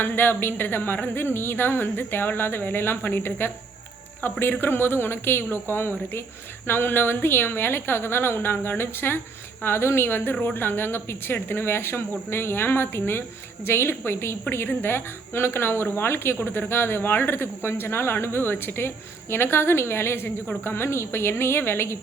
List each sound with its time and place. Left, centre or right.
0.0 s speech: left